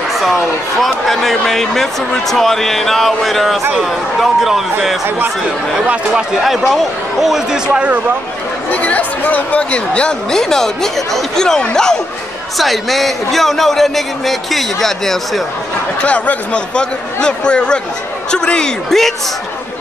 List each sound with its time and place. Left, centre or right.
0.1 s speech: centre
6.4 s a man's voice: centre; by 8.0 s right
8.6 s speech: left
10.3 s speech: centre
12.5 s speech: centre
16.0 s speech: left
18.9 s speech: centre